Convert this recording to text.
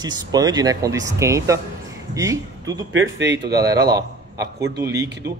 Se expande, né, quando esquenta. E tudo perfeito, galera. Olha lá, a cor do líquido.